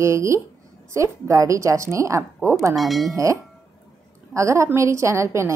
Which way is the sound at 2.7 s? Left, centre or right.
Centre.